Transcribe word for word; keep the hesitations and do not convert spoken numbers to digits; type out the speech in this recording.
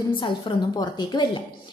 സൾഫറൊന്നും പുറത്തേക്ക് വരില്ല.